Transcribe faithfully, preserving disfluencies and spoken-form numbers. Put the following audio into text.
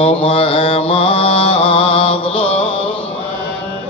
مظلومة.